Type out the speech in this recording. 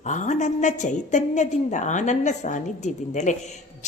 ಆ ನನ್ನ ಚೈತನ್ಯದಿಂದ, ಆ ನನ್ನ ಸಾನ್ನಿಧ್ಯದಿಂದಲೇ.